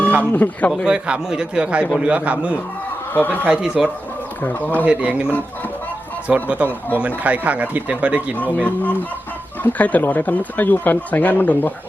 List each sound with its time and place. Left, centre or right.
0.2 s speech: centre
0.9 s a man's voice: centre
3.1 s speech: left
3.4 s a man's voice: centre
4.4 s speech: left
4.9 s a man's voice: centre
8.6 s speech: centre